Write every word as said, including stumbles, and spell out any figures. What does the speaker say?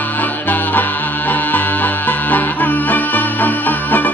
(no speech)